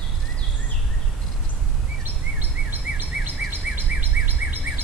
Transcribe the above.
(no speech)